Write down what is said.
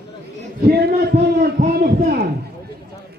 Shermat polvon Tomiqdan.